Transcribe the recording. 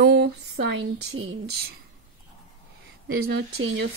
No sign change. There is no change of